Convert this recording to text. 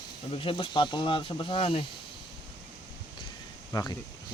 Sabi ko sa'yo, boss, patong na natin sa basahan eh. Bakit?